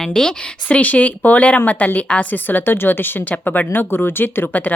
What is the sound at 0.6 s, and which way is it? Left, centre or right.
A woman's voice, left.